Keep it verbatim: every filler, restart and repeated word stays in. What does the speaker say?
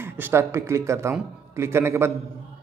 Start पे click करता हूँ। क्लिक करने के बाद।